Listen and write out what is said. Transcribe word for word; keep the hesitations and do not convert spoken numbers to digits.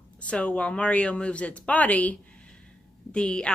So while Mario moves its body, the